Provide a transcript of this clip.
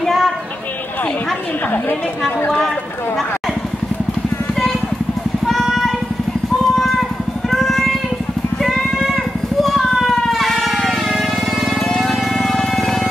ญาต สี่ท่านยืนฝั่งนี้ได้ไหมคะเพราะว่า Six, five, four, three, two, one.